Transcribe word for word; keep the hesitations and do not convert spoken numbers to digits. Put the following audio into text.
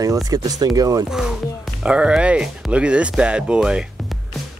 Let's get this thing going. Yeah. All right, look at this bad boy.